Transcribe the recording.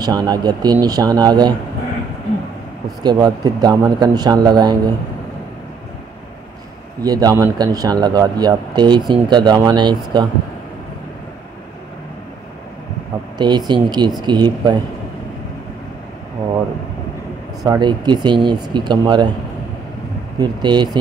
निशान आ गया, 3 निशान आ गए। उसके बाद फिर दामन का निशान लगाएंगे। ये दामन का निशान लगा दिया। अब 23 इंच का दामन है इसका। अब 23 इंच की इसकी हिप है और 21.5 इंच इसकी कमर है। फिर 23।